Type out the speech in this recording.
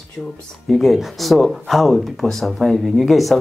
Jobs. You get? So how are people surviving? You get?